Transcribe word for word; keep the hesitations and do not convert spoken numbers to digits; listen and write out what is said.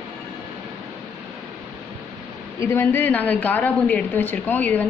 இது வந்து நாங்கள் காரா பூந்தி எடுத்து வச்சுருக்கோம். இது வந்து.